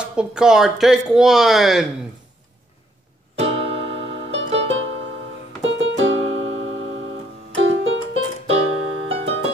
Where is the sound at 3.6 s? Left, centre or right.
Right.